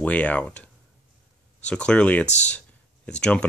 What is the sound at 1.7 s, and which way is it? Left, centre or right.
Speech, centre.